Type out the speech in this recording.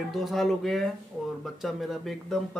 2 साल हो गए हैं और बच्चा मेरा भी एकदम।